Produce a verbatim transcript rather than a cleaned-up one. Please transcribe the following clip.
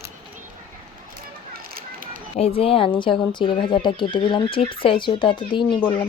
এই যে আনিস এখন চিড়ে ভাজাটা কেটে দিলাম, চিপস চাইছিল তাতে দিইনি, বললাম।